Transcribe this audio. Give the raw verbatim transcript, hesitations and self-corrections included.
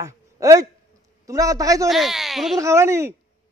এই তোমরা তাকাইছো কেনে? কোনোদিন খাওয়া নি?